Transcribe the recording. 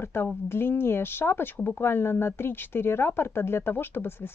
Длиннее шапочку, буквально на 3-4 раппорта, для того, чтобы свисала.